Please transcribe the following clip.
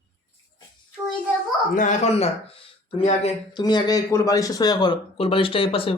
শুয়ে দেবো? না, এখন না, তুমি আগে কোল বালিশটা সোজা করো, কোল বালিশটা এ পাশে।